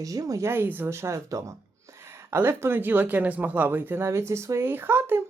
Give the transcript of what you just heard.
Скажімо, я її залишаю вдома. Але в понеділок я не змогла вийти навіть зі своєї хати.